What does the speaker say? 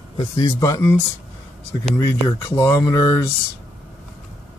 With these buttons, so you can read your kilometers.